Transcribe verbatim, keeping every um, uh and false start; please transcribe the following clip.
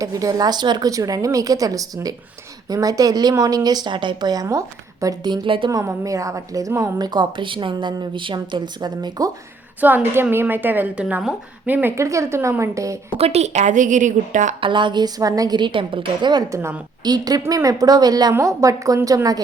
Video last వరకు చూడండి, మీకే తెలుస్తుంది. మేమైతే ఎర్లీ మార్నింగే స్టార్ట్ అయిపోయాము. బట్ దీంట్లో అయితే మా మమ్మీ రావట్లేదు. మా మమ్మీకి ఆపరేషన్ అయిందన్న విషయం తెలుసు కదా మీకు. సో అందుకే మేమైతే వెళ్తున్నాము. మేము ఎక్కడికి వెళ్తున్నామంటే ఒకటి యాదగిరి గుట్ట, అలాగే స్వర్ణగిరి టెంపుల్కి అయితే వెళ్తున్నాము. ఈ ట్రిప్ మేము ఎప్పుడో వెళ్ళాము, బట్ కొంచెం నాకు.